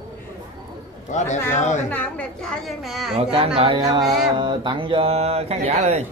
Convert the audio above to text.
Quá đẹp rồi. Anh nào cũng đẹp trai chứ nè. Rồi can bài tặng cho khán giả đi.